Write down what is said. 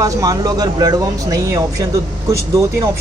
पास मान लो अगर blood worms नहीं है ऑप्शन, तो कुछ 2-3 ऑप्शन।